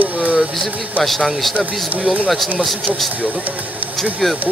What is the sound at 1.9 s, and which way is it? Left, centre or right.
Speech, right.